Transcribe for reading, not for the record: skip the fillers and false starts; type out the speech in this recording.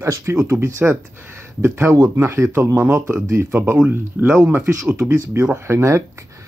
بيبقاش في اتوبيسات بتهوب ناحية المناطق دي، فبقول لو ما فيش اتوبيس بيروح هناك.